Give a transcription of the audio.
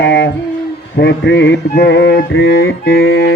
போற்றி போற்றி.